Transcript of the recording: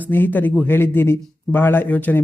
ಸ್ನೇಹಿತರಿಗೂ ಹೇಳಿದ್ದೀನಿ. ಬಹಳ ಯೋಚನೆ.